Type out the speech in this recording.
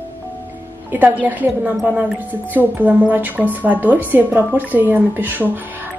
Итак, для хлеба нам понадобится теплое молочко с водой. Все пропорции я напишу.